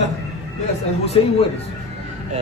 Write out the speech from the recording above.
Yes, and Hussein, where is?